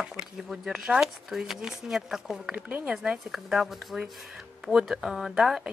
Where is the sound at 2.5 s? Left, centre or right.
Right.